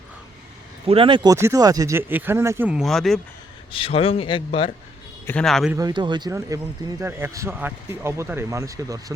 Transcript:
পুরাণে কথিত আছে যে এখানে নাকি মহাদেব স্বয়ং একবার এখানে আবির্ভাবিত হয়েছিলেন এবং তিনি তার 108টি অবতারে মানুষকে দর্শন।